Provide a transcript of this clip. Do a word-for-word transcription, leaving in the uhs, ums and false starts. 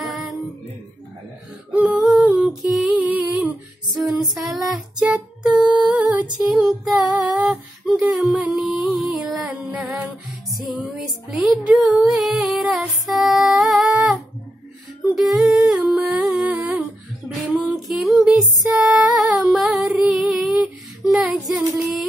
Mungkin sun salah jatuh cinta, demeni lanang sing wis beli duwe rasa. Demen beli mungkin bisa mari najan beli.